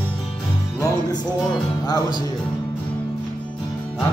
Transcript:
Long before I was here.